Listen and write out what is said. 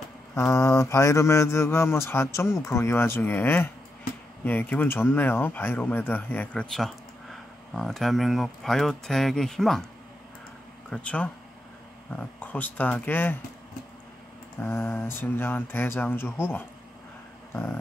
바이로메드가 뭐 4.9% 이 와중에, 예, 기분 좋네요. 바이로메드. 예, 그렇죠. 대한민국 바이오텍의 희망. 그렇죠. 코스닥의 진정한 대장주 후보.